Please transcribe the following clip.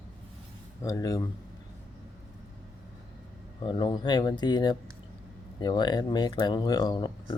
ลืม ลงให้วันที่นะครับ เดี๋ยวว่าแอดเมคหลังหวยออก